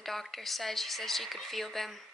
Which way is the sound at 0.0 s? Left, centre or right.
Centre.